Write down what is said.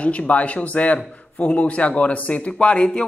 A gente baixa o zero. Formou-se agora 140 e eu